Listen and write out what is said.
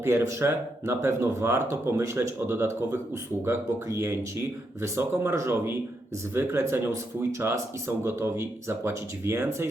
Pierwsze, na pewno warto pomyśleć o dodatkowych usługach, bo klienci wysokomarżowi zwykle cenią swój czas i są gotowi zapłacić więcej.